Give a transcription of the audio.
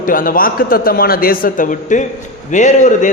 அந்த வாக்குத்தத்தமான தேசத்தை விட்டு வேறொரு.